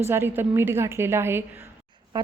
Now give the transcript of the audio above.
नुसार इथं मीठ घातलेलं आहे.